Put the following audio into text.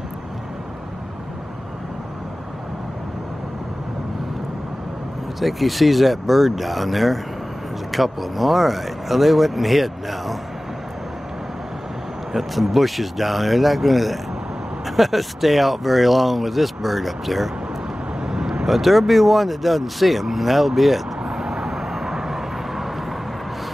I think he sees that bird down there. There's a couple of them. All right. Well, they went and hid now. Got some bushes down there. They're not going to stay out very long with this bird up there. But there'll be one that doesn't see him, and that'll be it.